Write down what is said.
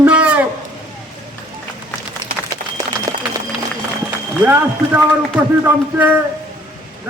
व्यासपीठावर उपस्थित आमचे.